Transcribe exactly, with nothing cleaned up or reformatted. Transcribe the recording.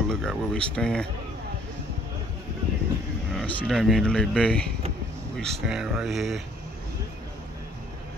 Look at where we stand. Uh, see that Mandalay Bay. We stand right here.